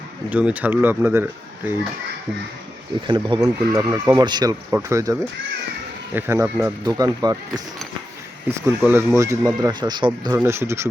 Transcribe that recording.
জমি ছাড়লেও আপনাদের এই এখানে ভবন করলে আপনার কমার্শিয়াল প্লট হয়ে যাবে। এখানে আপনার দোকানপাট, স্কুল, কলেজ, মসজিদ, মাদ্রাসা সব ধরনের সুযোগ সুবিধা।